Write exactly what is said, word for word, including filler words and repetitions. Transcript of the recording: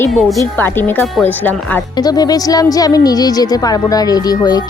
এই বৌদির party makeup করেছিলাম। আর আমি তো ভেবেছিলাম যে আমি নিজেই যেতে পারবো না রেডি হয়ে।